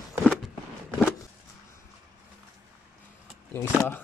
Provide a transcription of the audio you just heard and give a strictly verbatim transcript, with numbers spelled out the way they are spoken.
Yung isa.